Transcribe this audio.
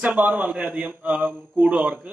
Power വളരെയധികം കൂടും അവർക്ക്.